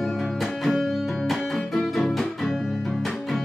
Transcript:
(no speech)